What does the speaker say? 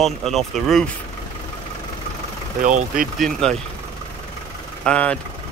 On and off the roof. They all did, didn't they? And